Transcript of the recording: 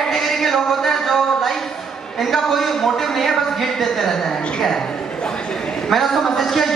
Category के लोग होते हैं जो लाइफ इनका कोई मोटिव नहीं है, बस गिल्ट देते रहते हैं, ठीक है। मैंने उसको मैसेज किया।